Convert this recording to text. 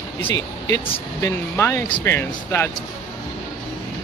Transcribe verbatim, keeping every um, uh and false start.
You see, it's been my experience that.